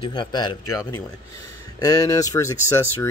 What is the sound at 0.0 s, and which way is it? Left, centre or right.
Speech, centre.